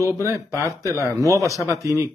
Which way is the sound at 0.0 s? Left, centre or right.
Right.